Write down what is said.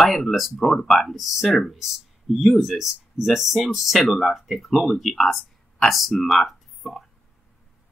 Wireless broadband service uses the same cellular technology as a smartphone.